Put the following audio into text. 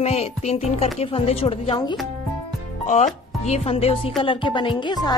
मैं 3-3 करके फंदे छोड़ती जाऊंगी और ये फंदे उसी कलर के बनेंगे।